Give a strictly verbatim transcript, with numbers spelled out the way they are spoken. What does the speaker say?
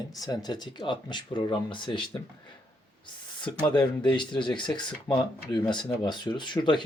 Sentetik altmış programını seçtim. Sıkma devrini değiştireceksek sıkma düğmesine basıyoruz. Şuradaki